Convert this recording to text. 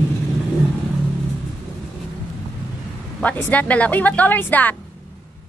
What is that, Bella? Uy, what color is that?